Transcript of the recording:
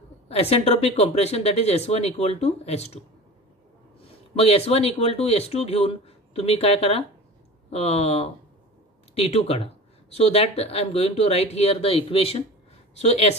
Isentropic compression, that is S1 equal to S2. Mug S1 equal to S2 घेऊन तुम्ही काय करा, T2 काढा. So that I am going to write here the equation. So S.